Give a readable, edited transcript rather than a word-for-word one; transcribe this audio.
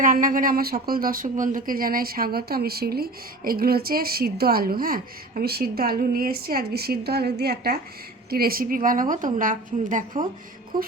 রান্নাঘরে আমার সকল দর্শক বন্ধুকে জানাই স্বাগত। আমি শিউলি। এগুলো হচ্ছে সিদ্ধ আলু। হ্যাঁ, আমি সিদ্ধ আলু নিয়ে এসেছি। আজকে সিদ্ধ আলু দিয়ে একটা কি রেসিপি বানাবো, তোমরা দেখো। খুব।